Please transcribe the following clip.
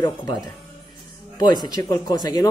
Preoccupate. Poi se c'è qualcosa che non